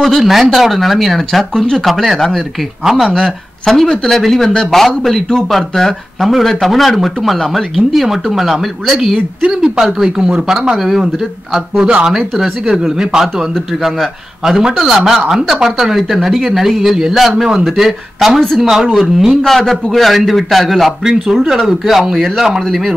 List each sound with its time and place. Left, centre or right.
0.0 s speech: centre
2.8 s speech: centre
3.2 s speech: centre
10.0 s speech: centre
11.8 s speech: right
14.8 s speech: centre
19.4 s speech: centre
21.0 s speech: centre